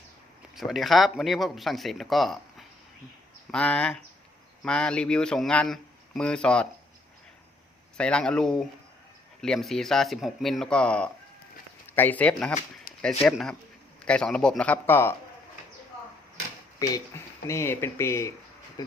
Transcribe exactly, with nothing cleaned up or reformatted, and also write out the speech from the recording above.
สวัสดีครับ วันนี้พวกผมสั่งเสร็จแล้วก็ มา มารีวิวส่งงานมือสอด ใส่รังอลู เหลี่ยมสีซาสิบหก มิลแล้วก็ ไกเซฟนะครับ ไกเซฟนะครับ ไกสองระบบนะครับ ก็ ปีกนี่เป็นปีกเป็น